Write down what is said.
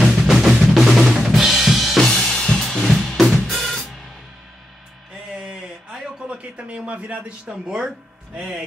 Aí eu coloquei também uma virada de tambor,